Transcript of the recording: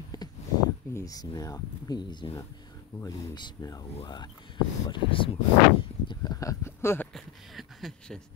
What do you smell? What do you smell? What do you smell? Look. Just.